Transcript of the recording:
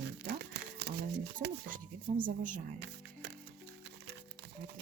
Да? Але на цьому тижні він вам заважає. Давайте.